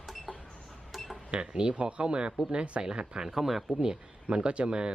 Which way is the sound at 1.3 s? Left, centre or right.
Right.